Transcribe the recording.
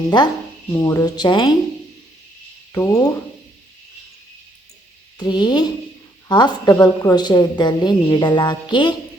3 chain, 2, 3, half double crochet ಇದ್ದಲ್ಲಿ needle ಹಾಕಿ.